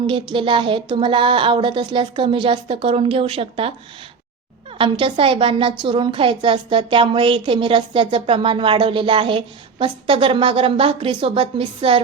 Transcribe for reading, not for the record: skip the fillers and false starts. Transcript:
घेतलेलं आहे. तुम्हाला आवडत असल्यास कमी जास्त करून घेऊ शकता. आमच्या साहेबांना चुरून खायचं असतं, त्यामुळे इथे मी रस्स्याचं प्रमाण वाढवलेलं आहे. मस्त गरमागरम भाकरीसोबत मी सर्व.